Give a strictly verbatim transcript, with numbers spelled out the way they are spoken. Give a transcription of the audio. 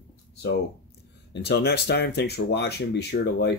So until next time, thanks for watching. Be sure to like.